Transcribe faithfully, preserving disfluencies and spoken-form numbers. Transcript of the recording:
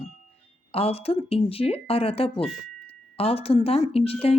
Altın inci arada bul. Altından inciden.